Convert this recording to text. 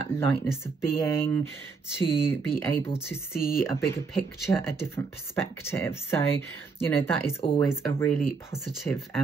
Lightness of being, to be able to see a bigger picture, a different perspective. So, you know, that is always a really positive